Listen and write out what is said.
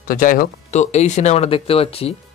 তো যাই হোক, তো এই সিনে আমরা দেখতে পাচ্ছি।